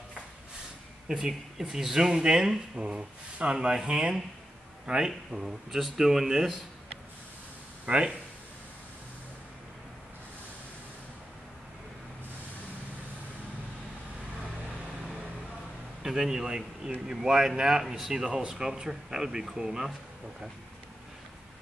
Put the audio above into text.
If you zoomed in on my hand, right? Just doing this, right? And then you widen out and you see the whole sculpture. That would be cool, no? Okay.